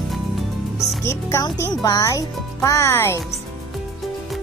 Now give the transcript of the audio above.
Skip counting by fives.